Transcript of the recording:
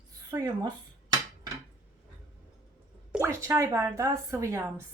Suyumuz, 1 çay bardağı sıvı yağımız.